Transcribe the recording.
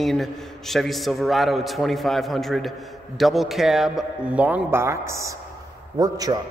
Chevy Silverado 2500 double cab long box work truck.